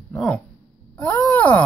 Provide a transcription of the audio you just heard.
No. Oh!